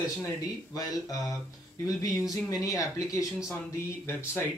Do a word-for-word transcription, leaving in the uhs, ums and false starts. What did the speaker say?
Session I D, while uh, you will be using many applications on the website.